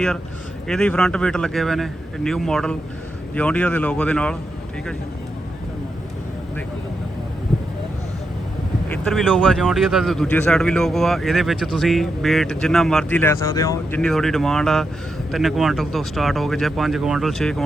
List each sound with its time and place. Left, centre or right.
0.7 s speech: centre
8.9 s speech: centre